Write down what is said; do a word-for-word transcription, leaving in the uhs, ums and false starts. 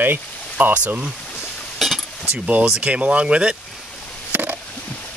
Awesome. The two bowls that came along with it.